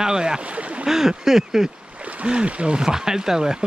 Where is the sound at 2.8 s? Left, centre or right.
Centre.